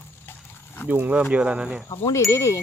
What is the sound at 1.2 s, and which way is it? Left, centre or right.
Speech, centre.